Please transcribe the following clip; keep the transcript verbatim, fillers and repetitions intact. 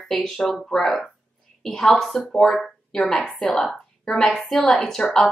Facial growth. It helps support your maxilla. Your maxilla is your